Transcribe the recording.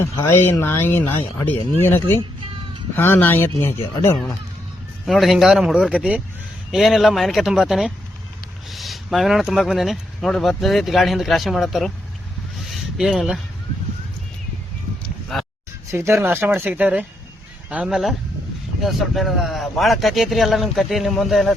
Hi ನಾಯಿ ನಾಯಿ ಅಡಿ. ನೀ ಏನು ಹಾಕಿದಿ? ಹಾಂ, ನಾಯಿ ಅಂತ ನೀ ಹಾಕಿ ಅಡ್ಡೆ. ನೋಡ ನೋಡ್ರಿ, ಹಿಂಗಾದ ನಮ್ಮ ಹುಡುಗರ ಕತಿ. ಏನಿಲ್ಲ, ಮಾವಿನಕಾಯಿ ತುಂಬಾತಾನೆ, ಮಾವಿನ ಹಣ್ಣು ತುಂಬಾಕ್ ಬಂದೇನೆ. ನೋಡ್ರಿ, ಬರ್ತದೈತಿ ಗಾಡಿ ಹಿಂದೆ ಕ್ರಾಸಿಂಗ್ ಮಾಡತ್ತಾರು. ಏನಿಲ್ಲ, ಸಿಗ್ತೇವ್ರಿ, ನಾಷ್ಟ ಮಾಡಿ ಸಿಗ್ತೇವ್ರಿ. ಆಮೇಲೆ ಇನ್ನೊಂದ್ ಸ್ವಲ್ಪ ಏನಾರ ಭಾಳ ಕತಿ ಐತ್ರಿ ಎಲ್ಲ ನಿಮ್ಮ ಕತಿ ನಿಮ್ಮ ಮುಂದೆ ಏನೋ.